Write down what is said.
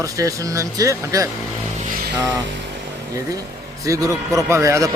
Station నుంచి అంటే ఏది శ్రీ గురు కృప వేద.